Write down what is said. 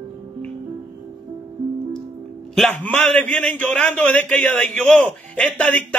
Las madres vienen llorando desde que ya llegó esta dictadura.